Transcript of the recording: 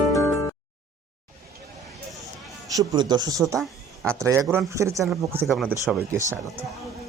সুপ্রিয় দর্শক শ্রোতা, আত্রাই agro and fishery চ্যানেলের পক্ষ থেকে আপনাদের সবাইকে স্বাগত।